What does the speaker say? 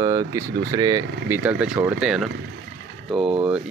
किसी दूसरे बीतल पे छोड़ते हैं ना, तो।